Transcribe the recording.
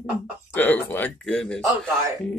Oh my goodness. Oh, God.